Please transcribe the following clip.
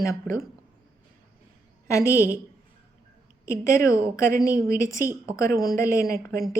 అది ఇద్దరు ఒకరిని విడిచి ఒకరు ఉండలేనటువంటి.